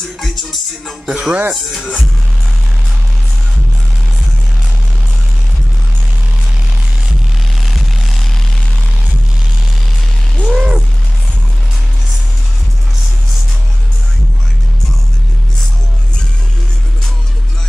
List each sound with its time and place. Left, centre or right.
0.2 s music: centre
1.0 s speech: right
1.5 s speech: centre
7.6 s vehicle: centre
10.4 s a sound: centre